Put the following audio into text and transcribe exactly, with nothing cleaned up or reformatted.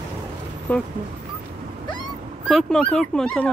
Korkma. Korkma korkma, tamam.